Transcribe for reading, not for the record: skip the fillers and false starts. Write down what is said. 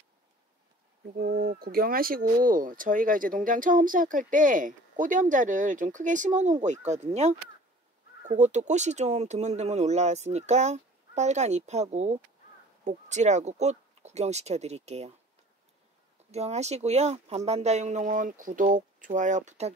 이거 구경하시고, 저희가 이제 농장 처음 시작할 때 꽃염자를 좀 크게 심어 놓은 거 있거든요. 그것도 꽃이 좀 드문드문 올라왔으니까 빨간 잎하고 목질하고 꽃 구경시켜 드릴게요. 구경하시고요. 반반다육농원 구독, 좋아요 부탁.